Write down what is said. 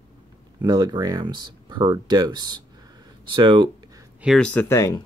milligrams per dose. So here's the thing.